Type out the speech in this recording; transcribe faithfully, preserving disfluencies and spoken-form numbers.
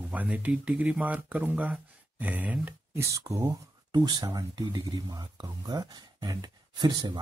एक सौ अस्सी डिग्री मार्क करूंगा एंड इसको दो सौ सत्तर डिग्री मार्क करूंगा एंड फिर से।